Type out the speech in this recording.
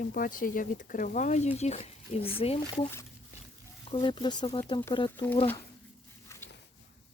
Тим паче я відкриваю їх і взимку, коли плюсова температура.